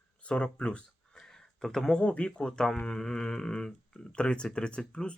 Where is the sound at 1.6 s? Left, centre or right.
Centre.